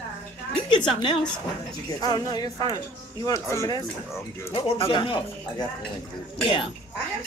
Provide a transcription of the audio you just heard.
You can get something else. Oh no, you're fine. You want some of this? I'm good. I order something else. I got plenty. Yeah.